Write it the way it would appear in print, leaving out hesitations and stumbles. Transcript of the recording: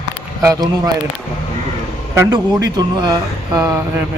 90,000 രൂപ, 2 കോടി.